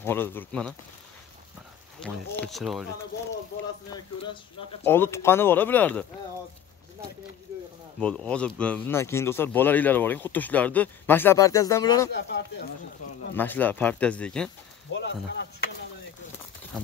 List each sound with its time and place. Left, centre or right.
0.0 s speech: centre
2.0 s speech: centre
3.9 s speech: centre
8.0 s speech: centre
12.1 s speech: left
13.4 s speech: centre
15.0 s speech: left